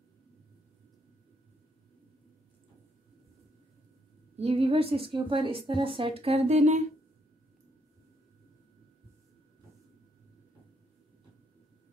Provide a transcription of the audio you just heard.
ये व्यूअर्स इसके ऊपर इस तरह सेट कर देना है।